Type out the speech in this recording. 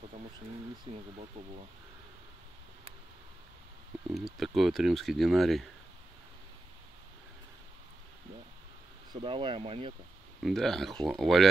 Потому что не сильно глубоко было. Вот такой вот римский динарий. Да. Ходовая монета. Да, валяется.